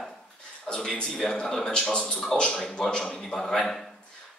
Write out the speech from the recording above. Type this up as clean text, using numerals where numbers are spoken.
Also gehen sie, während andere Menschen aus dem Zug aussteigen wollen, schon in die Bahn rein.